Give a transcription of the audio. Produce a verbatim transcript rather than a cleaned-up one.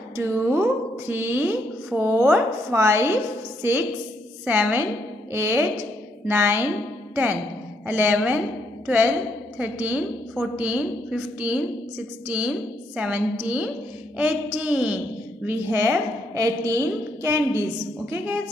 two, three, four, five, six, seven, eight, nine, ten, eleven, twelve, thirteen, fourteen, fifteen, sixteen, seventeen, eighteen. We have eighteen candies. Okay kids.